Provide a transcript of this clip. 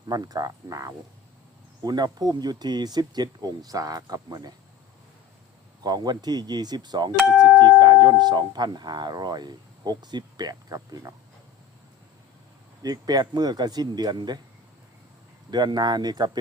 มันก็หนาว อุณหภูมิอยู่ที่ 17 องศาครับมื้อนี้ ของวันที่ 22 พฤศจิกายน 2568 ครับพี่น้อง อีก 8 มื้อก็สิ้นเดือนเด้ เดือนหน้านี่ก็เป็